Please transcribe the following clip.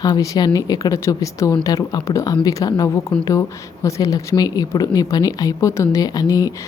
ఆ విషయాన్ని ఇక్కడ చూపిస్తూ ఉంటారు. అప్పుడు అంబిక నవ్వుకుంటూ, ఒసే లక్ష్మి, ఇప్పుడు నీ పని అయిపోతుంది అని.